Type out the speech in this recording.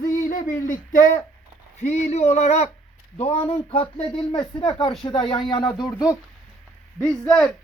Ile birlikte fiili olarak doğanın katledilmesine karşı da yan yana durduk. Bizler.